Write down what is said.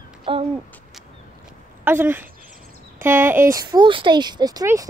I don't know. There is four stations. There's three.